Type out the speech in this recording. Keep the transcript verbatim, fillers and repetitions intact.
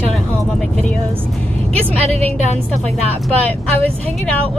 Chilling at home, I'll make videos, get some editing done, stuff like that. But I was hanging out